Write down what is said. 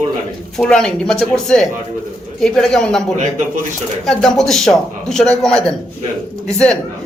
Full running, ডিম বাচ্চা করছে। এই পেয়ারটা কেমন দাম পড়বে? একদম 2500 টাকা। একদম 2500, 200 টাকা কমাই দেন। দিছেন?